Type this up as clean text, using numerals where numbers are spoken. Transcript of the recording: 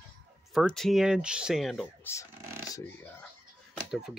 13-inch sandals. So yeah, don't forget.